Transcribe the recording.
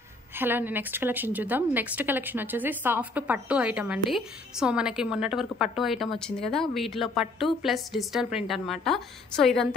Hello అండి, next collection చూద్దాం. Next collection వచ్చేసి సాఫ్ట్ పట్టు ఐటమ్ అండి. సో మనకి మొన్నటి వరకు పట్టు ఐటమ్ వచ్చింది కదా, వీటిలో పట్టు plus digital print అనమాట. సో ఇదంతా.